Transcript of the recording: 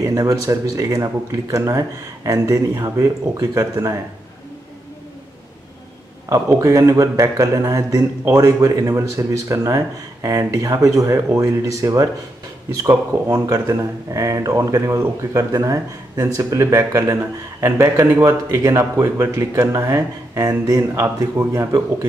Enable service again आपको click करना है एंड then यहाँ पे ओके कर देना है। अब ओके करने के बाद बैक कर लेना है। Then और एक बार इनेबल सर्विस करना है एंड यहाँ पे जो है OLED saver इसको आपको ऑन कर देना है एंड ऑन करने के बाद ओके कर देना है। Then से पहले बैक कर लेना है एंड बैक करने के बाद अगेन आपको एक बार क्लिक करना है एंड then आप देखोगे यहाँ पे ओके।